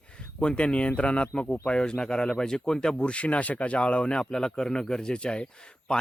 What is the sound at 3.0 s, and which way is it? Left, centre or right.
Speech, left.